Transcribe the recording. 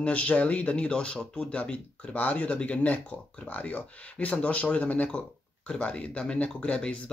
Ne želi, da nije došao tu da bi krvario, da bi ga neko krvario. Nisam došao ovdje da me neko krvari, da me neko grebe.